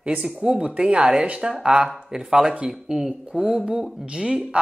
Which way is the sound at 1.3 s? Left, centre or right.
Right.